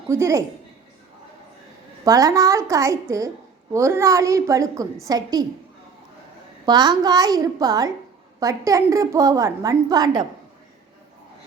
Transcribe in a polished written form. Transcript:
குதிரை. பல நாள் காய்த்து ஒரு நாளில் பழுக்கும் சட்டி. பாங்காய் இருப்பால் பட்டென்று போவான் மண்பாண்டம்.